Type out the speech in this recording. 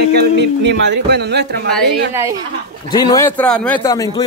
Es que mi madrina, bueno, nuestra madrina. Sí, nuestra, me incluyo.